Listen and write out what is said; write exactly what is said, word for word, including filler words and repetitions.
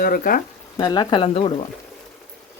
ஒருக்கா நல்லா கலந்து விடுவோம்.